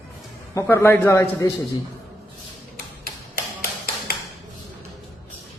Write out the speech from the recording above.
Mokar light जाळायची देशाची.